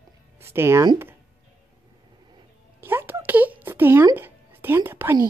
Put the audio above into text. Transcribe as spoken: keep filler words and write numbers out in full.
Stand. Yeah, it's okay. Stand. Stand up, honey.